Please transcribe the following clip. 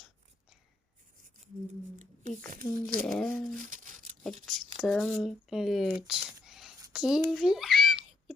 İlk önce açtım. 3, 2, 1.